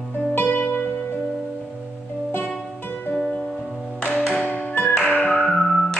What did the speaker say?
(no speech)